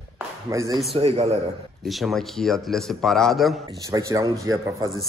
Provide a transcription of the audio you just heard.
Mas é isso aí, galera. Deixamos aqui a trilha separada. A gente vai tirar um dia pra fazer.